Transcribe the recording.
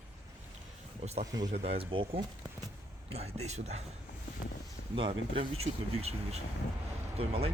Ось так він виглядає збоку. А, йди сюди. Да, він прям відчутно більший, ніж той маленький.